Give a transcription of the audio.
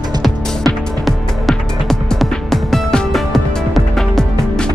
(no speech)